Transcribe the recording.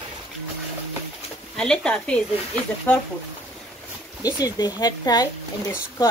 Ale tafe is the purple. This is the head tie and the skirt.